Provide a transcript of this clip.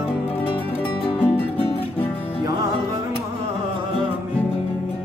Ýazgarma meni.